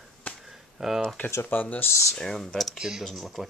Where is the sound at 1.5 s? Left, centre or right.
Left.